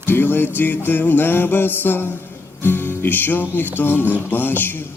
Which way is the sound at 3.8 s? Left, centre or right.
Left.